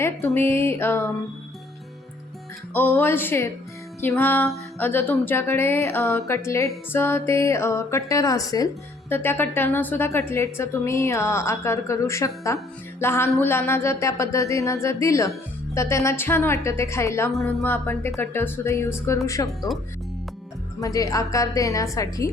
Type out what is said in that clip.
तुम्ही oval shape किंवा जर तुमच्याकडे कटलेटचं ते कटर असेल तर त्या कटरनंसुद्धा कटलेटचा तुम्ही आकार करू शकता. लहान मुलांना जर त्या पद्धतीनं जर दिलं तर त्यांना छान वाटतं ते खायला, म्हणून मग आपण ते कटरसुद्धा यूज करू शकतो म्हणजे आकार देण्यासाठी.